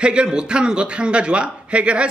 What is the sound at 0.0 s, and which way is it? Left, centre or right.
A man's voice, centre.